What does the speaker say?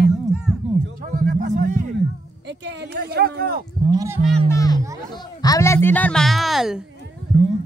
Choco, ¿qué pasó ahí? Es que el Choco. Habla así normal.